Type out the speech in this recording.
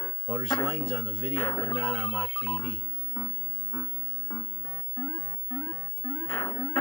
Oh, there's lines on the video, but not on my TV.